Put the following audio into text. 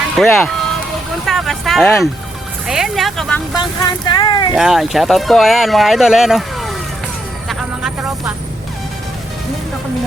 Kuya, Pupunta, basta. Ayan. Ayan na, Kabangbang Hunter. Ayan, shoutout po. Ayan, mga idol, ayan oh. Saka mga tropa.